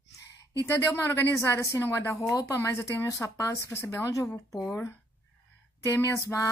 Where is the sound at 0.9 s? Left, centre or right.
Left.